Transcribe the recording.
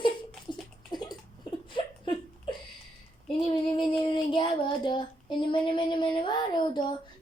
Mini mini mini mini gel. Mini mini mini mini.